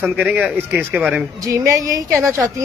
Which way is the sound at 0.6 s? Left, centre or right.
Right.